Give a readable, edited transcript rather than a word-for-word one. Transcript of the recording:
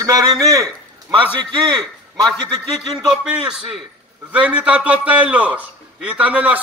Σημερινή μαζική μαχητική κινητοποίηση δεν ήταν το τέλος. Ήταν ένα